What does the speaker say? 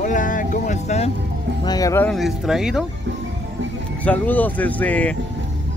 Hola, ¿cómo están? Me agarraron distraído. Saludos desde